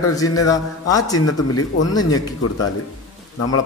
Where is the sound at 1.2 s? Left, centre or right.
Left.